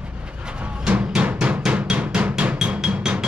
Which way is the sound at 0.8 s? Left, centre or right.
Right.